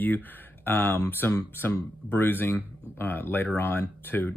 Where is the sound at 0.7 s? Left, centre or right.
Left.